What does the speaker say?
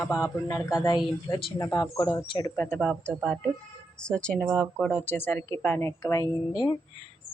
బాబు ఉన్నాడు కదా ఇంట్లో, చిన్న బాబు కూడా వచ్చాడు పెద్ద బాబుతో పాటు. సో చిన్న బాబు కూడా వచ్చేసరికి పని ఎక్కువయ్యింది.